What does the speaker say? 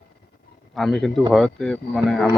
আমি কিন্তু ভয়তে মানে।